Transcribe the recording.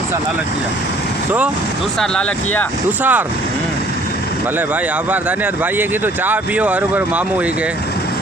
તુષાર લાલકિયા. શું? તુષાર લાલકિયા. તુષાર. ભલે ભાઈ, આભાર, ધન્યવાદ. ભાઈએ કીધું ચા પીઓ હરુભરું મામુ એ કે.